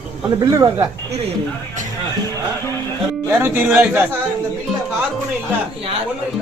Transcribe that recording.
அந்த பில்லு வேற. 220 ரூபாய் சார். இந்த பில்ல கார்பனும் இல்ல.